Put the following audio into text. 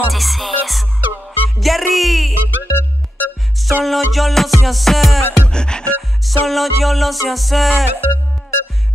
Jerry, solo yo lo sé hacer, solo yo lo sé hacer.